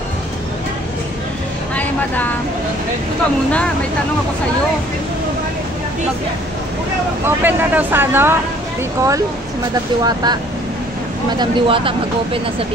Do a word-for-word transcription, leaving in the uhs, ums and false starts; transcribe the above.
Hi, madam. Ito muna, may tanong ako sa'yo. Mag- Open na daw sa ano? Bicol? Si Madam Diwata. Si Madam Diwata mag-open na sa